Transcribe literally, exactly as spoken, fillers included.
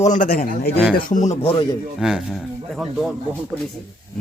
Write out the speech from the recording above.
বলানটা দেখেন, এই যে এটা সম্পূর্ণ ভর হয়ে যাবে। হ্যাঁ হ্যাঁ। এখন দ- বহন করে নিছি।